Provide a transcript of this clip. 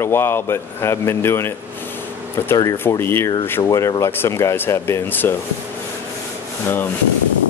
A while, but I haven't been doing it for 30 or 40 years or whatever, like some guys have been. So.